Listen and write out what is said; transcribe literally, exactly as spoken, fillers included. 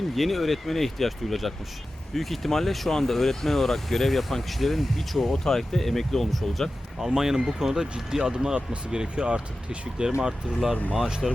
Yeni öğretmene ihtiyaç duyulacakmış. Büyük ihtimalle şu anda öğretmen olarak görev yapan kişilerin birçoğu o tarihte emekli olmuş olacak. Almanya'nın bu konuda ciddi adımlar atması gerekiyor. Artık teşvikleri mi arttırırlar, maaşları